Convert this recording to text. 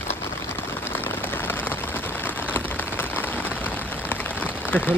(no speech)